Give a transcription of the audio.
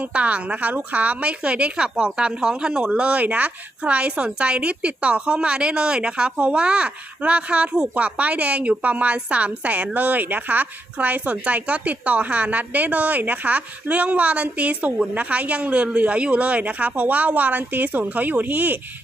ต่างๆนะคะ ลูกค้าไม่เคยได้ขับออกตามท้องถนนเลยนะ ใครสนใจรีบติดต่อเข้ามาได้เลยนะคะ เพราะว่าราคาถูกกว่าป้ายแดงอยู่ประมาณ 300,000เลยนะคะ ใครสนใจก็ติดต่อหานัดได้เลยนะคะ เรื่อง warranty ศูนย์นะคะ ยังเหลือๆอยู่เลยนะคะ เพราะว่า warranty ศูนย์เขาอยู่ที่